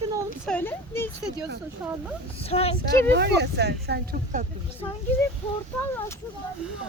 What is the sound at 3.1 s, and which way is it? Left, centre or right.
Speech, right.